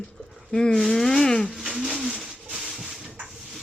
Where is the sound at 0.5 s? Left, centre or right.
Centre.